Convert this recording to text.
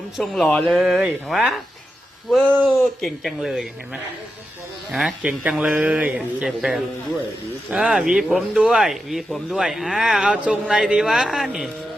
ทรงหล่อเลยเห็นไหม เว้อเก่งจังเลยเห็นไหม นะเก่งจังเลยเจแปน ด้วย เออหวีผมด้วยหวีผมด้วยเอาทรงอะไรดีวะนี่